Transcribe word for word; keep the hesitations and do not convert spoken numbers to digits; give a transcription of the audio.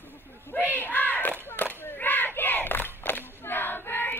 We are Rockets! Number